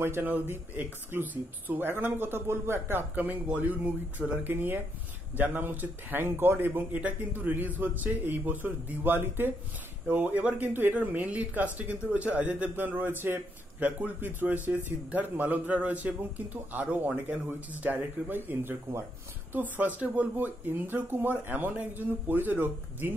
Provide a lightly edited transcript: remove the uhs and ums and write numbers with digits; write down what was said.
My channel Deep Exclusive. So এখন আমি কথা বলবো একটা আপকামিং বলিউড মুভি ট্রেলারকে নিয়ে, যার নাম হচ্ছে thank god, এবং এটা কিন্তু রিলিজ হচ্ছে এই বছর দিওয়ালিতে। তো এবার কিন্তু এটার মেন লিড কাস্টে কিন্তু রয়েছে অজয় দেবগন রয়েছে, রাকুল প্রীত রয়েছে, সিদ্ধার্থ মালহোত্রা রয়েছে এবং কিন্তু আরো অনেক, and which is directed by Indra Kumar. তো ফার্স্টে বলবো, ইন্দ্র কুমার এমন একজন পরিচালক যিনি